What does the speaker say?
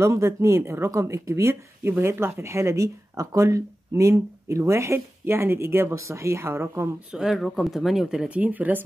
لامدا 2 الرقم الكبير، يبقى هيطلع في الحالة دي أقل من الواحد، يعني الإجابة الصحيحة رقم. سؤال رقم 38 في الرسم.